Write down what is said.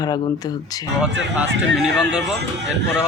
ভাড়া গুনতে হচ্ছে। হচ্ছে ফার্স্টে মিনি বান্দরবন, এরপরে।